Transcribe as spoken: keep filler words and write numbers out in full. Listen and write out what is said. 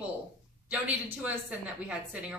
Donated to us and that we had sitting.